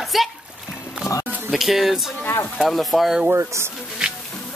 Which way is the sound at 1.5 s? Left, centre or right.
Centre.